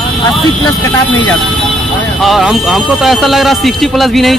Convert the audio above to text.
80 plus कटाप नहीं जा सकता। और हमको तो ऐसा लग रहा है 60 प्लस भी नहीं।